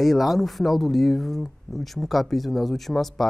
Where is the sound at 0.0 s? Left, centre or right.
Centre.